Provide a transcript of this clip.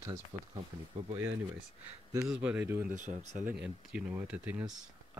For the company. But yeah, anyways, this is what I do and this is what I'm selling. And you know what the thing is?